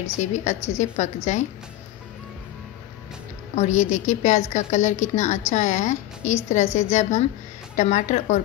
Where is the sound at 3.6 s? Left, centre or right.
Left.